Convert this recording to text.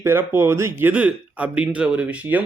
பெறப்போவது எது அப்படின்ற ஒரு விஷயம்.